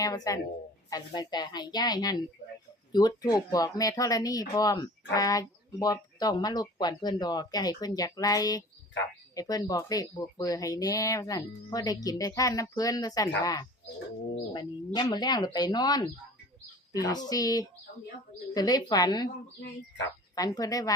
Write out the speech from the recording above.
ว่าซั่น โอ้ อันมันก็ให้ยายหั่นจุดธูปบอกแม่ธรณีพร้อม ครับ ว่าบ่ต้องมารบกวนเพิ่นดอกอย่าให้เพิ่นอยากไล่ ครับ ให้เพิ่นบอกเลขบอกเบอร์ให้แน่ว่าซั่นพอได้กินได้ทานน้ำเพิ่นว่าซั่น ครับ ว่า โอ้ บัดนี้ยามมื้อแลงเลยไปนอนตี ครับ 4ก็เลยฝัน ครับ ฝันเพิ่นได้ว่า